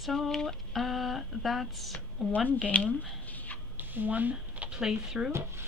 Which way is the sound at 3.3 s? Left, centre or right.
Left.